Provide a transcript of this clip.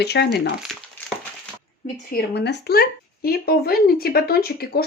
Звичайний нац. Від фірми Nestle. І повинні ці батончики коштувати.